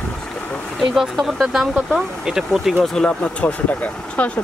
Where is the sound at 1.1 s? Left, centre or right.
Centre.